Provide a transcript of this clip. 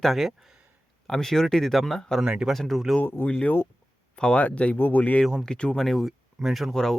থাকে, আমি শিওরিটি দিতাম না, কারণ 90% হইলেও পাওয়া যাইব বলিয়ে এরকম কিছু মানে মেনশন করা।